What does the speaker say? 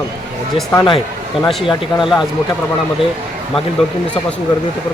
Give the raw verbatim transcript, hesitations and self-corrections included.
जे स्थान आहे कनाशी या ठिकाणाला आज मोठ्या प्रमाणामध्ये मागील दोन तीन दिवसापासून गर्दी होते.